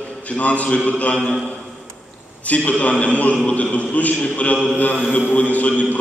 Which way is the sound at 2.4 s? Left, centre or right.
Left.